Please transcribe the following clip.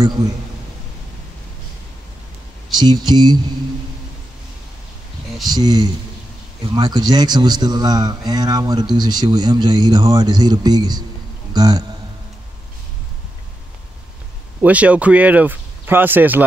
Work with Chief Keef and shit. If Michael Jackson was still alive, man, I want to do some shit with MJ. He the hardest, he the biggest. On God. What's your creative process like?